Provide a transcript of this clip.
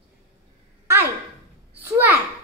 I. Swan.